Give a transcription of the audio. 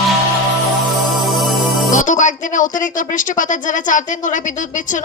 গত কয়েকদিনে অতিরিক্ত বৃষ্টিপাতের জেরে 4 দিন ধরে বিদ্যুৎ বিচ্ছিন্ন।